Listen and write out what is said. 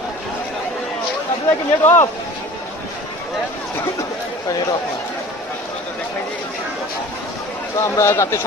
আপনার কি net of? Net off না। তো আমরা জাতীয়।